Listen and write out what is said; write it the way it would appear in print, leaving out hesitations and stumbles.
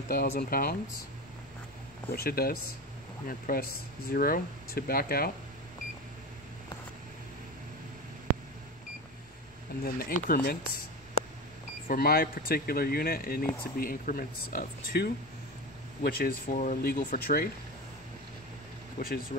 1,000 pounds, which it does. I'm going to press 0 to back out. And then the increments, for my particular unit, it needs to be increments of 2, which is for legal for trade, which is